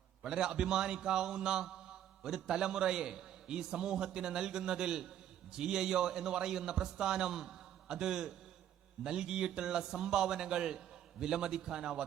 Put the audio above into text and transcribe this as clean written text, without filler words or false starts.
വളരെ അഭിമാനിക്കാവുന്ന ഒരു തലമുറയെ ഈ സമൂഹത്തിന് നൽകുന്നതിൽ GIO എന്ന് പറയുന്ന പ്രസ്ഥാനം അത് നൽകിയിട്ടുള്ള സംഭാവനകൾ വിലമതിക്കാനാവാത്ത.